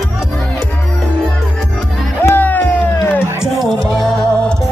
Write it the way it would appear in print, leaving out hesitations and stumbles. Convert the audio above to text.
เจ้าบ่าว